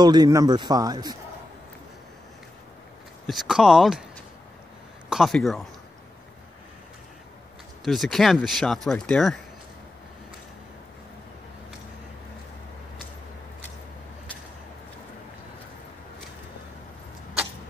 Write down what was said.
Building number 5. It's called Coffee Girl. There's a canvas shop right there.